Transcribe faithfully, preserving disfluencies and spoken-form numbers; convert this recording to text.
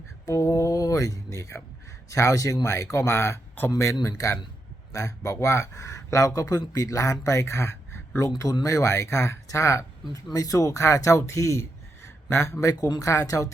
โอ้ยนี่ครับ ชาวเชียงใหม่ก็มาคอมเมนต์เหมือนกันนะบอกว่าเราก็เพิ่งปิดร้านไปค่ะ ลงทุนไม่ไหวค่ะ ถ้าไม่สู้ค่าเช่าที่ นะ ไม่คุ้มค่าเช่า